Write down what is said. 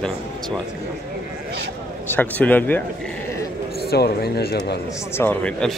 درهم تبارك الله. شحال كنتو لها البيع؟ 46 جابها. 46,000.